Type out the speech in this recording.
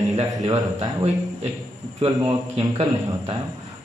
Vanilla flavour होता है वो एक एक्चुअल वो केमिकल नहीं होता है।